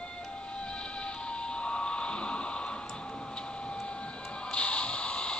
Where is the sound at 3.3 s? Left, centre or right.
Left.